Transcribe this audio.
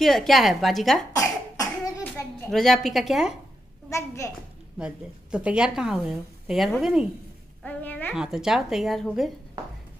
क्या है बाजी का? रोजा आपी का क्या है? बर्थडे। बर्थडे। तो तैयार कहाँ हुए हो? तैयार हो गए नहीं? हाँ तो जाओ, तैयार हो गए।